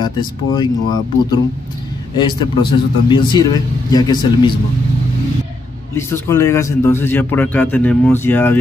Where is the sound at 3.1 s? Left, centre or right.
Centre.